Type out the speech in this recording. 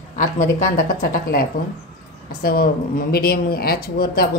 आतमध्ये कांदा कच्चा टाकला आहे आपण. असं मीडियम ॲचवर दाबून.